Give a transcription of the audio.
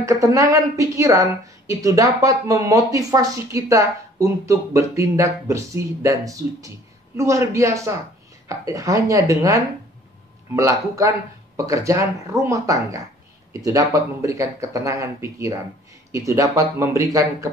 Ketenangan pikiran itu dapat memotivasi kita untuk bertindak bersih dan suci. Luar biasa. Hanya dengan melakukan pekerjaan rumah tangga, itu dapat memberikan ketenangan pikiran. Itu dapat memberikan